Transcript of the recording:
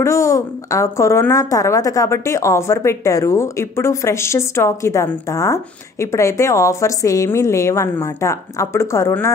ఇప్పుడు కరోనా తర్వాత కాబట్టి ఆఫర్ పెట్టారు. ఇప్పుడు ఫ్రెష్ స్టాక్ ఇదంతా. ఇప్పుడైతే ఆఫర్స్ ఏమీ లేవన్నమాట. అప్పుడు కరోనా.